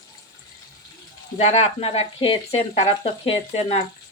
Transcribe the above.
যারা আপনারা খেয়েছেন তারা তো খেয়েছেন, আর।